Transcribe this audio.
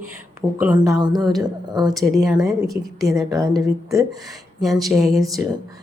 പൂക്കളുണ്ടാകുന്ന ഒരു ചെടിയാണ് എനിക്ക് കിട്ടിയത് കേട്ടോ. അതിന്റെ വിത്ത് ഞാൻ ശേഖരിച്ചു.